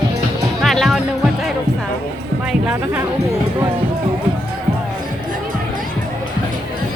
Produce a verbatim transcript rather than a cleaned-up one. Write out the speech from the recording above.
มาแล้วอันนึงว่าจะให้ลูกสาวมาอีกแล้วนะคะ โอ้โหนู่น